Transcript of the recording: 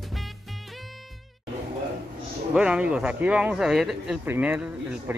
Bueno amigos, aquí vamos a ver el primer